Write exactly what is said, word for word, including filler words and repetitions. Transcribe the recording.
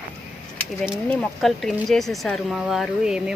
ఇవన్నీ మొక్కలు ట్రిమ్ చేసేసారు మా వారు. ఏమేమి.